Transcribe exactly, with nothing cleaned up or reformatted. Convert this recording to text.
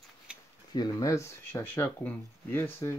Filmez și așa cum iese.